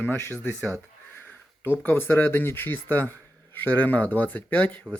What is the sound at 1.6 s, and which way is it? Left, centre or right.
Speech, left.